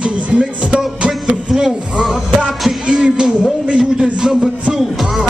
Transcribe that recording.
Mixed up with the flu. I'm Dr. Evil, homie, you just number two.